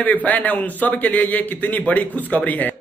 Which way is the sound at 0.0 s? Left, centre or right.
Left.